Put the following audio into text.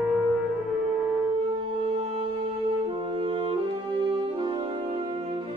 (no speech)